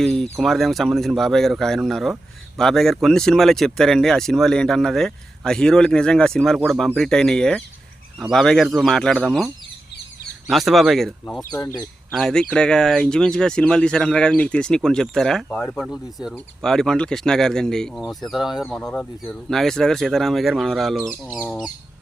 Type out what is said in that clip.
ఈ కుమారదేవంకి సంబంధించిన బాబాయ్ గారు ఒక ఆయన ఉన్నారు. బాబాయ్ గారు కొన్ని సినిమాలే చెప్తారండి. ఆ సినిమాలు ఏంటన్నదే ఆ హీరోలకి నిజంగా ఆ సినిమాలు కూడా బంపర్ హిట్ అయినాయే. ఆ బాబాయ్ గారితో మాట్లాడదాము. నమస్తే బాబాయ్ గారు. నమస్తే అండి. అది ఇక్కడ ఇంచుమించుగా సినిమాలు తీశారన్నారు కదా, మీకు తెలిసిన కొన్ని చెప్తారా? పాడి పంటలు తీశారు. పాడి పంటలు కృష్ణ గారిదండి. సీతారామయ్య గారు మనోరాలు తీశారు. నాగేశ్వరరావు గారు, సీతారామయ్య గారు మనవరాలు.